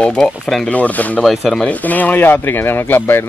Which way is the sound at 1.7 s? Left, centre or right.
Left.